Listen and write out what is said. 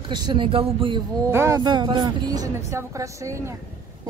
Выкрашенные голубые волосы, пострижены, вся в украшениях.